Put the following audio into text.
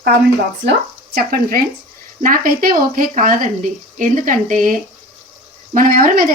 Comment బాక్స్లో చెప్పండి friends. నాకైతే ఓకే కాదండి. ఎందుకంటే మనం ఎవరి మీద